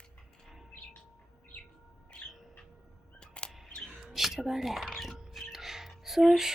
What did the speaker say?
İşte böyle yaptım. Sonra.